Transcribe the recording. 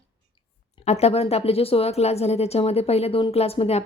आतापर्यंत आपले जे 16 क्लास झाले, त्याच्यामध्ये पहिल्या दोन क्लासमध्ये.